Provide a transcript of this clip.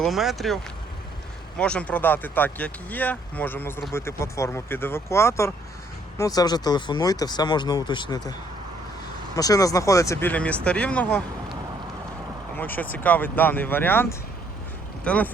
Кілометрів. Можемо продати так, як є, можемо зробити платформу під евакуатор. Ну, це вже телефонуйте, все можна уточнити. Машина знаходиться біля міста Рівного. Тому, якщо цікавить даний варіант, телефонуйте.